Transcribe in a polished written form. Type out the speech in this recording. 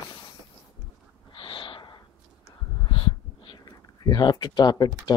You have to tap it